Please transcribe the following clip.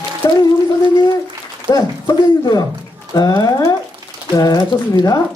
자, 우리 유미 선생님. 네, 선생님도요. 네, 네, 좋습니다.